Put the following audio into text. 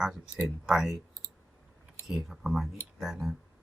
90 เซนไป โอเคครับประมาณนี้ได้แล้ว